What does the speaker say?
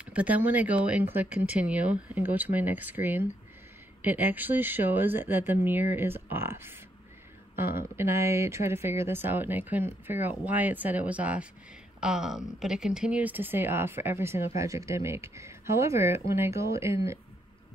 But then when I go and click continue and go to my next screen, it actually shows that the mirror is off. And I tried to figure this out and I couldn't figure out why it said it was off. But it continues to say off for every single project I make. However, when I go and